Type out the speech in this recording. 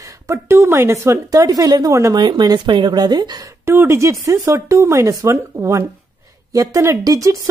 இப்போ 2 minus 1, 35லேருந்து 1 minus பண்ணிடக்கூடாது. 2 digits, so 2 minus 1 1. எத்தனை டிஜிட்ஸ்?